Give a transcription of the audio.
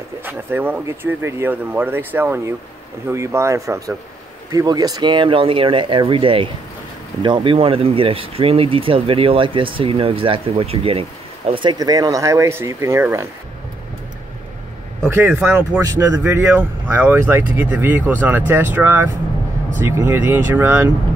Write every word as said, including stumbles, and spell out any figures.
Like this. And if they won't get you a video, then what are they selling you and who are you buying from? So people get scammed on the internet every day. And don't be one of them. Get an extremely detailed video like this so you know exactly what you're getting. Now let's take the van on the highway so you can hear it run. Okay, the final portion of the video, I always like to get the vehicles on a test drive so you can hear the engine run.